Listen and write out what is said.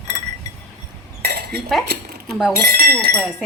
இப்போ நம்ம உப்பு இப்போ.